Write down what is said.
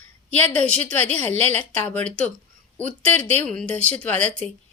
या दहशतवादी हल्ल्याला ताबडतोब उत्तर देऊन दहशतवादाचे.